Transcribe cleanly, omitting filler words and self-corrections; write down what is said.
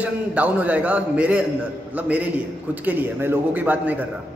Down हो जाएगा मेरे अंदर, मतलब मेरे लिए, खुद के लिए, मैं लोगों की बात नहीं कर रहा।